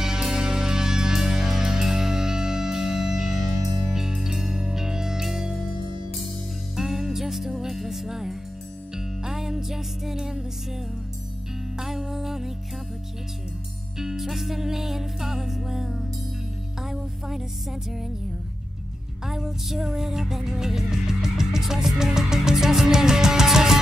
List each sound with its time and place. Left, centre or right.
0.0 s music: right
6.8 s music: centre
11.7 s music: centre
13.9 s music: centre
14.2 s music: centre
19.2 s music: centre